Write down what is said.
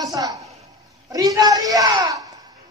Rina Ria.